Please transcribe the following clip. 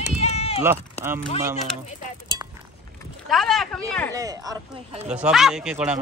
ल आम्मामा। Dada, come here. ल सबले एक एकवटा।